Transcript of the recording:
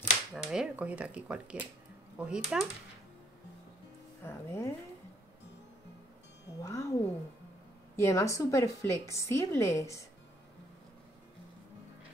A ver, he cogido aquí cualquier hojita. A ver. ¡Wow! Y además súper flexibles.